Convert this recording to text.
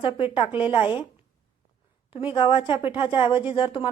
पीठ टाकलेलं आहे. तुम्ही गव्हाच्या पिठाच्या ऐवजी जर तुम्हाला